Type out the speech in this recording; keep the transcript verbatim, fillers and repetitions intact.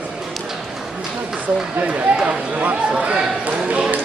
It's not the same day, I was relaxing.